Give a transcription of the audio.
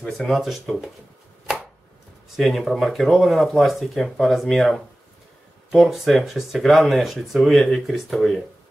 18 штук. Все они промаркированы на пластике по размерам. Торксы шестигранные, шлицевые и крестовые.